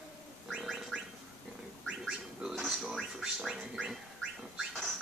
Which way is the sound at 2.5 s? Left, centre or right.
Centre.